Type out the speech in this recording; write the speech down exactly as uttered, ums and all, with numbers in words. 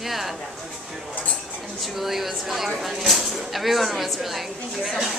Yeah. And Julie was really funny. Everyone was really amazing.